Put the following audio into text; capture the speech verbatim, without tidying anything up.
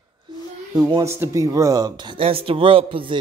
Who wants to be rubbed? That's the rub position.